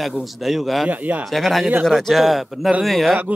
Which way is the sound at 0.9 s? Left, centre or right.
Right.